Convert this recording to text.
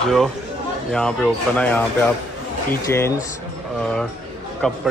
जो यहाँ पे ओपन है, यहाँ पे आप की चेन्स, कपड़े।